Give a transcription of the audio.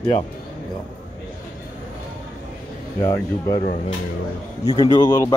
Yeah, yeah. Yeah, I can do better on any of those. You can do a little better.